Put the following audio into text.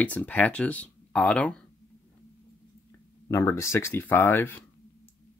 And patches auto, numbered to 65.